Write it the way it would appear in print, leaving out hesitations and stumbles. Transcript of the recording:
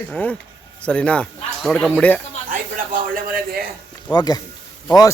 ಹಾಂ, ಸರಿನಾ? ನೋಡ್ಕೊಂಬಿಡಿ. ಆಯ್ತು ಬಿಡಪ್ಪ, ಒಳ್ಳೆ ಮರ್ಯಾದೆ. ಓಕೆ. ಓ.